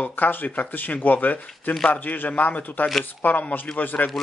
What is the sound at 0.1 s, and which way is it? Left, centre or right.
A man's voice, left.